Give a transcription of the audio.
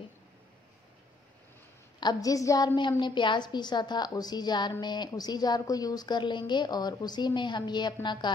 अब जिस जार में हमने प्याज पीसा था उसी जार को यूज़ कर लेंगे और उसी में हम ये अपना।